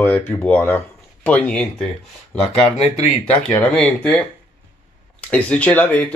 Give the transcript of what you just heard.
È più buona. Poi niente, la carne trita chiaramente, e se ce l'avete